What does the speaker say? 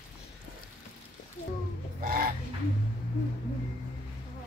(no speech)